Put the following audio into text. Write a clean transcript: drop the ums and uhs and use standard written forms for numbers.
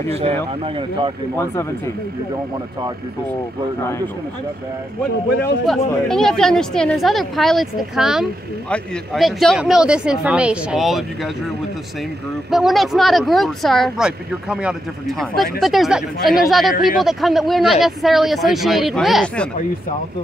So I'm not going to talk anymore. 117. You don't want to talk. You're just flirting. I'm just going to step back. What else do you want me to And you have to understand, there's other pilots that come that don't know this information. Not all of you guys are with the same group. But when it's not a group, sir. Right, but you're coming out at different times. But there's other people that come that we're not necessarily associated with. Are you south of?